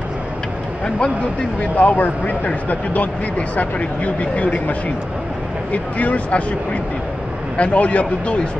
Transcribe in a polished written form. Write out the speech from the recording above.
And one good thing with our printer is that you don't need a separate UV curing machine. It cures as you print it. And all you have to do is